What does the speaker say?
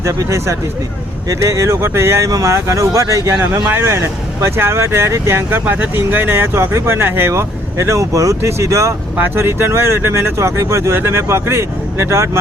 ઝપી થઈ સતીશની. એટલે એ લોકો તૈયારીમાં મારા કને ઊભા થઈ ગયા અને અમે માર્યો એને. પછી આવવા તૈયારી ટેન્કર પાછળ ટીંગાઈને અહીંયા ચોકડી પર નાખી આવ્યો. એટલે હું ભરૂચથી સીધો પાછો રિટર્ન વળ્યો, એટલે મેં એને ચોકડી પર જોયો, એટલે મેં પકડી એટલે તરત.